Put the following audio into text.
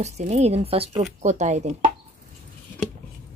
ಇದನ್ನು ಫಸ್ಟ್ ರುಬ್ಕೋತಾ ಇದ್ದೀನಿ.